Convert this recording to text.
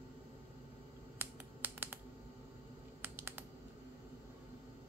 (no speech)